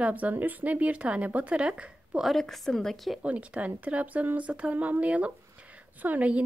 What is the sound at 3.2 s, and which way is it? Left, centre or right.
A woman's voice, centre.